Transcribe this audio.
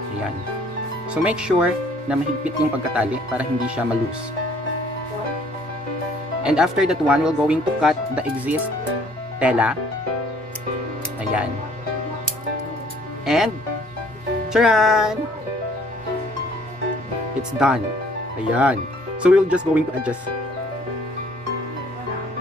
Ayan. So make sure na mahigpit yung pagkatali para hindi siya malose. And after that one, we're going to cut the excess tela. Ayan. And, charan! It's done. Ayan. So we're just going to adjust.